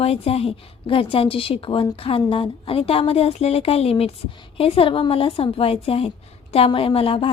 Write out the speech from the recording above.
आहे. घरच्यांची शिकवण, खानदान आणि त्यामध्ये असलेले काही लिमिट्स हे सर्व मला संपवायचे आहेत. त्यामुळे मला.